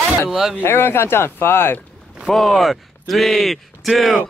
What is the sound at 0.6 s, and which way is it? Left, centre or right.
Speech, left.